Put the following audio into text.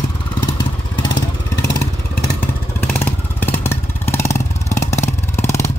(no speech)